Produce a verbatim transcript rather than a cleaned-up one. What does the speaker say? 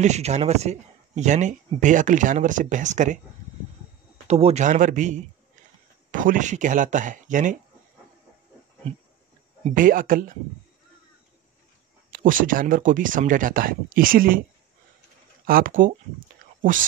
Foolish जानवर से यानी बेअक्ल जानवर से बहस करे तो वो जानवर भी फूलिश ही कहलाता है, यानी बेअक्ल उस जानवर को भी समझा जाता है। इसीलिए आपको उस।